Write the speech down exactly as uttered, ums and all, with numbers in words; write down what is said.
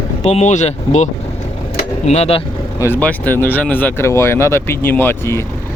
Поможе, бо треба, ось бачите, вже не закриває, треба піднімати її.